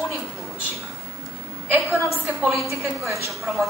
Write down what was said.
Punim plućima. Ekonomske politike koje će promovirati.